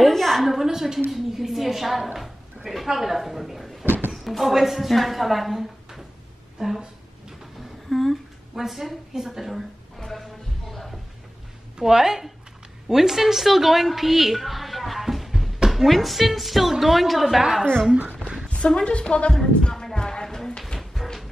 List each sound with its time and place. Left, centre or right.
0.0 s a sound: centre
0.5 s a woman's voice: centre
7.9 s a woman's voice: centre
10.1 s a sound: centre
11.8 s a woman's voice: centre
17.4 s a woman's voice: centre
18.7 s a woman's voice: left
19.3 s music: centre
20.9 s music: centre